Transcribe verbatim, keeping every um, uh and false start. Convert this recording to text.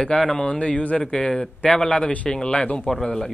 அதுக்காக நம்ம வந்து யூசருக்கு தேவையில்லாத விஷயங்கள்லாம் எதுவும் போடுறதில்ல.